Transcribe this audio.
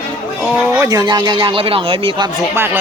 โอ้ย เยืองยาง เยืองยางเลยพี่น้องเอ๋ย มีความสุขมากเล